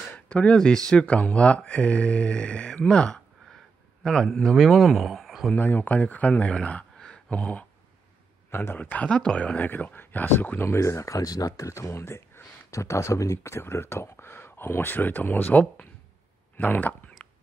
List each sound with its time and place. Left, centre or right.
0.1 s a man's voice: centre
5.5 s a man's voice: left
8.5 s speech: left
10.7 s speech: left